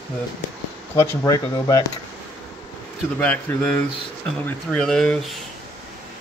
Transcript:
The clutch and brake will go back to the back through those, and there'll be three of those.